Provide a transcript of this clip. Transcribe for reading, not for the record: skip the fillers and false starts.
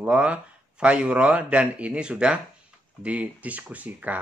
Fayura, dan ini sudah didiskusikan.